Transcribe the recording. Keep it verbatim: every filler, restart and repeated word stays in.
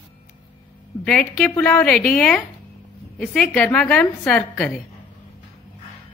Bread के pulao ready है। इसे गर्मा गर्म सर्व करें।